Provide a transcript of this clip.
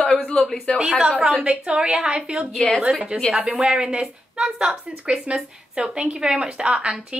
It was lovely. So these are from Victoria Highfield Jewellers. I've been wearing this non-stop since Christmas. So thank you very much to our auntie.